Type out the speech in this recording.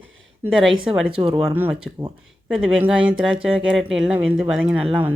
இந்த ரைஸை வடித்து ஒரு வாரமாக வச்சுக்குவோம். இப்போ இந்த வெங்காயம், திராட்சை, கேரட் எல்லாம் வெந்து வதங்கி நல்லா வந்து.